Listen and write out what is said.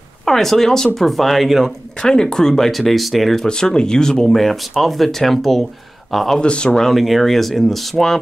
All right, so they also provide, you know, kind of crude by today's standards, but certainly usable maps of the temple, of the surrounding areas in the swamp.